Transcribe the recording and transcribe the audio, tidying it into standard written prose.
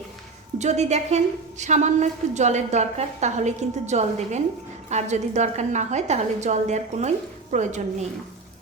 যদি দেখেন সামান্য একটু জলের দরকার, তাহলে কিন্তু জল দেবেন, আর যদি দরকার না হয় তাহলে জল দেওয়ার কোনোই প্রয়োজন নেই।